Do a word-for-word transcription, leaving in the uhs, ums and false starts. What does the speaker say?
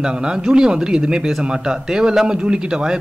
இருந்தாங்கன்னா ஜூலியை வந்துட்டு எதுவுமே பேச மாட்டா. தேவையில்லாம ஜூலி கிட்ட வாய